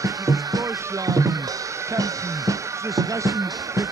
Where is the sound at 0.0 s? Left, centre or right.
Right.